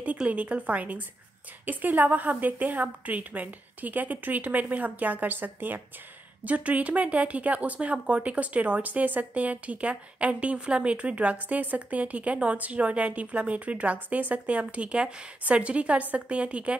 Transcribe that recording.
थी clinical findings. इसके अलावा हम देखते हैं अब ट्रीटमेंट, ठीक है, कि ट्रीटमेंट में हम क्या कर सकते हैं। जो ट्रीटमेंट है, ठीक है, उसमें हम कॉर्टिकोस्टेरॉइड्स दे सकते हैं, ठीक है, anti inflammatory drugs they सकते हैं, ठीक है, non steroid anti inflammatory drugs दे सकते हैं हम, ठीक है, सर्जरी कर सकते हैं, ठीक है।